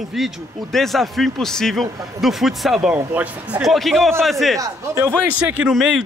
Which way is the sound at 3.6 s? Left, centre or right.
Centre.